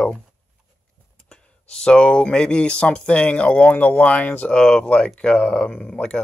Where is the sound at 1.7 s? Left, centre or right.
Centre.